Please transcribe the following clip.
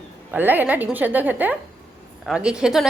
ভালো লাগে না ডিম সেদ্ধ খেতে? আগে খেতো না।